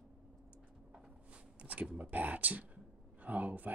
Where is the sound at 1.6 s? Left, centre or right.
Right.